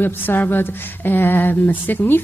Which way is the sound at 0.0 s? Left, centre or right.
Left.